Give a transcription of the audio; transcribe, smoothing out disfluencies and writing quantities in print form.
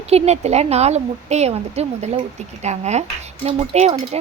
கிண்ணத்தில் 4 முட்டையை வந்துட்டு முதல்ல ஊற்றிக்கிட்டாங்க. இந்த முட்டையை வந்துட்டு